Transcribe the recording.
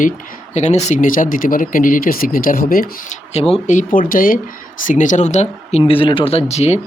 এখানে সিগনেচার দিতে পারে, ক্যান্ডিডেটের সিগনেচার হবে এবং এই পর্যায়ে signature of the invigilator, অর্থাৎ যে